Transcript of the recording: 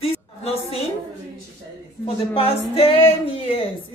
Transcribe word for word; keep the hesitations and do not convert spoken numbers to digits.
This I've not seen for the past ten years.